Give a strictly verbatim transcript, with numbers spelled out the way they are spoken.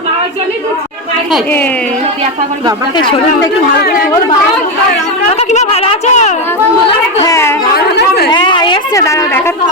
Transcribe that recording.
বাবাকে শরীরটা একটু ভালো করে। কাকিমা ভালো আছো? হ্যাঁ হ্যাঁ, এসছে, দাঁড়াও দেখাচ্ছি।